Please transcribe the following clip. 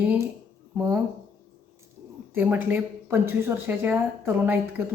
मग ते म्हटले 25 वर्षाच्या तरुणा इतकं.